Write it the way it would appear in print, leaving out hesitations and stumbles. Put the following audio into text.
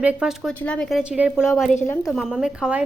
Breakfast করছিলাম, এখানে চিড়ের পোলাও বানিয়েছিলাম। তো মামামের খাওয়াই।